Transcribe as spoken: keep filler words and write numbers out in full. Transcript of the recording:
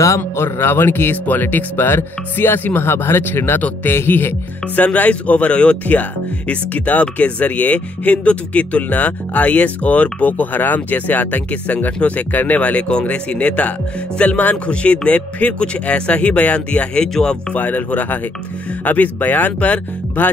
राम और रावण की इस पॉलिटिक्स पर सियासी महाभारत छिड़ना तो तय ही है। सनराइज ओवर अयोध्या इस किताब के जरिए हिंदुत्व की तुलना I S और बोको हराम जैसे आतंकी संगठनों से करने वाले कांग्रेसी नेता सलमान खुर्शीद ने फिर कुछ ऐसा ही बयान दिया है जो अब वायरल हो रहा है। अब इस बयान पर।